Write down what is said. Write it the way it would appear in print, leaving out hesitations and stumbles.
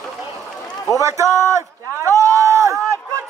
Fullback dive! Dive! Good.